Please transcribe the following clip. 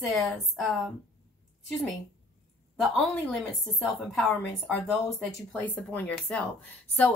Says, excuse me, the only limits to self-empowerment are those that you place upon yourself. So